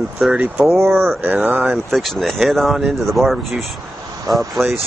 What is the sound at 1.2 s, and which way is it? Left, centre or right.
Speech, right.